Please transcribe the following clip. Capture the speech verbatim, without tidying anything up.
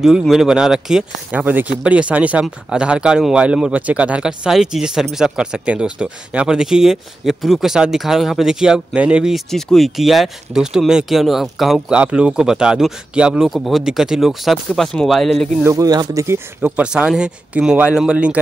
Video भी मैंने बना रखी है। यहाँ पर देखिए बड़ी आसानी से हम आधार card, mobile number, बच्चे का आधार कार्ड, सारी चीज़ें सर्विस आप कर सकते हैं दोस्तों। यहाँ पर देखिए ये ये प्रूफ के साथ दिखा रहा हूँ। यहाँ पर देखिए अब मैंने भी इस चीज़ को किया है दोस्तों। मैं क्या कहूँ आप लोगों को बता दूँ कि आप लोगों को बहुत दिक्कत है, लोग सबके पास मोबाइल है, लेकिन लोगों यहाँ पर देखिए लोग परेशान हैं कि mobile number link.